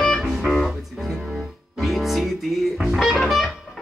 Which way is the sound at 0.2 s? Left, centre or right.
Centre.